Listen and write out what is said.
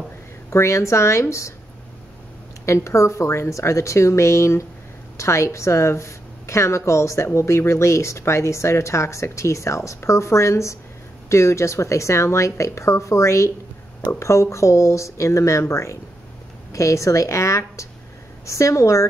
Granzymes and perforins are the two main types of chemicals that will be released by these cytotoxic T cells. Perforins do just what they sound like. They perforate or poke holes in the membrane. Okay, so they act similar